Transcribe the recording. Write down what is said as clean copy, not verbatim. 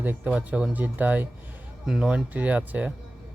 দেখতে পাচ্ছ এখন জিদ্দায় নো এন্ট্রি আছে।